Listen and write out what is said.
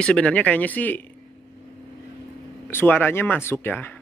Sebenarnya kayaknya sih suaranya masuk ya.